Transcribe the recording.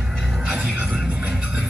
Ha llegado el momento de